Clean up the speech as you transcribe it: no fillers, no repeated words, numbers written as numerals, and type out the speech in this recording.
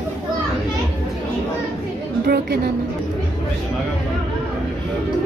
Broken.